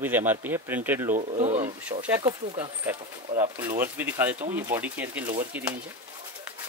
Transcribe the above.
MRP है, printed short pack of 2 का। Pack of 2। और आपको लोअर्स भी दिखा देता हूँ, ये बॉडी केयर के लोअर की रेंज है।